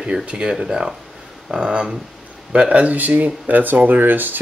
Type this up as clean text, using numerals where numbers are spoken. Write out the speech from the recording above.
Here to get it out. But as you see, that's all there is.